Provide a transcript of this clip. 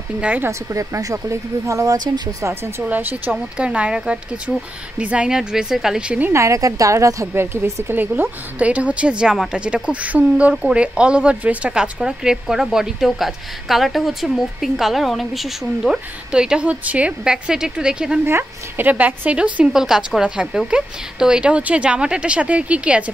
Guide. আশা করি আপনারা সকলেই খুবই ভালো আছেন, সুস্থ আছেন। চলে আসি চমৎকার নায়রা কাট কিছু ডিজাইনার ড্রেসের কালেকশনই। নায়রা কাট গারারা থাকবে আর কি বেসিক্যালি এগুলো। তো এটা হচ্ছে জামাটা, যেটা খুব সুন্দর করে অল ওভার ড্রেসটা কাজ করা, ক্রেপ করা, বডিতেও কাজ। কালারটা হচ্ছে move pink colour, অনেক বেশি সুন্দর। তো এটা হচ্ছে ব্যাক সাইডে একটু দেখিয়ে দেন ভাইয়া, এটা ব্যাক সাইডেও সিম্পল কাজ করা থাকবে। ওকে, তো এটা হচ্ছে জামাটা। এটার সাথে কি কি আছে?